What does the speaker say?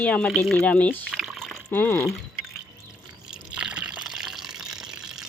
আমাদের নিরামিষ। হ্যাঁ।